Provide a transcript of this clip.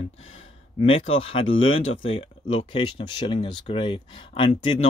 Merkel had learned of the location of Schillinger's grave and did not